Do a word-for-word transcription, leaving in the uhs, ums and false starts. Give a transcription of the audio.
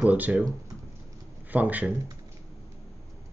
Equal to function.